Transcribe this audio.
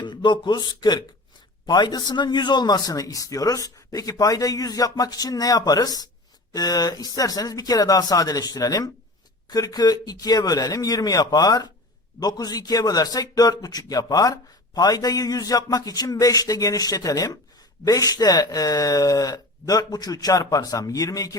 9, 40. Paydasının 100 olmasını istiyoruz. Peki paydayı 100 yapmak için ne yaparız? İsterseniz bir kere daha sadeleştirelim. 40'ı 2'ye bölelim. 20 yapar. 9'u 2'ye bölersek 4,5 yapar. Paydayı 100 yapmak için 5 ile genişletelim. 5 ile 4,5'u çarparsam 22.